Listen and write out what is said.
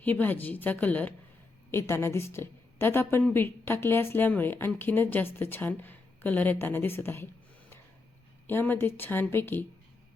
ही भाजीचा कलर येताना दिसतोय. त्यात आपण बीट टाकले असल्यामुळे आणखीनच जास्त छान कलर येताना दिसत आहे. यामध्ये छानपैकी.